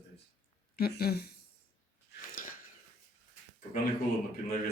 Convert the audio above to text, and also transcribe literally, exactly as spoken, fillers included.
М-м. Поки не холодно, під навіс.